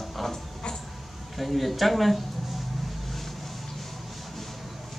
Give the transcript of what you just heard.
ឃើញវាចឹងណា។